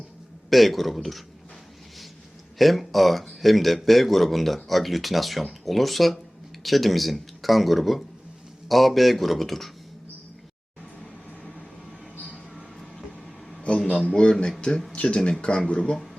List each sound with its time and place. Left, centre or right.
0.5 s a man's voice: centre
2.6 s a man's voice: centre
12.3 s mouse: centre
13.6 s a sound: left
14.2 s speech: left